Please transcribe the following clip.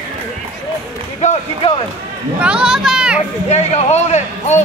Keep going, keep going. Roll over. There you go, hold it, hold.